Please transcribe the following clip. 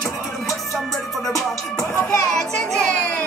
Okay, change.